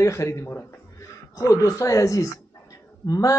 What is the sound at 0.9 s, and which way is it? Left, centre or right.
Speech, left.